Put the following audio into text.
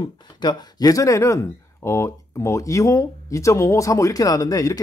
그러니까 예전에는 뭐 2호, 2.5호, 3호 이렇게 나왔는데 이렇게.